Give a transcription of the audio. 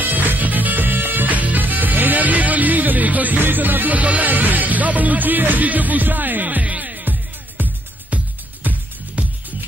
E in arrivo il medley costruito da due colleghi, WG e Gigio Full Time.